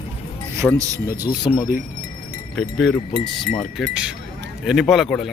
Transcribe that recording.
Friends, మీరు చూస్తున్నది Pebbair bulls market. ఎన్ని పాల కోడలు?